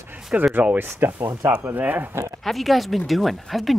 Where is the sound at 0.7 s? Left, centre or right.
Right.